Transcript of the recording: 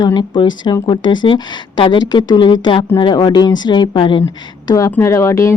অনেক পরিশ্রম করতেছে, তাদেরকে তুলে দিতে আপনারা অডিয়েন্সরাই পারেন। তো আপনারা অডিয়েন্স।